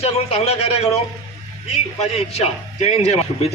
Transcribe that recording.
चांगलं कार्य घडो ही माझी इच्छा. जय हिंद, जय महाराष्ट्र. शुभेच्छा.